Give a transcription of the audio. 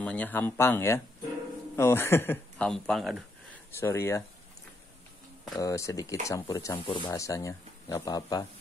Namanya hampang ya. Oh, hampang, aduh, sorry ya. Sedikit campur-campur bahasanya, nggak apa-apa.